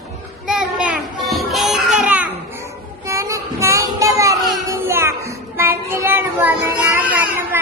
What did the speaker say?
ഇതൊക്കെ ടീച്ചറാ, ഞാൻ എന്റെ പറയുന്നില്ല, ബസ്സിലാണ് പോകുന്നത്. ഞാൻ പറഞ്ഞ.